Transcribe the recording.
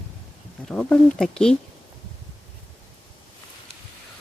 Робимо такий.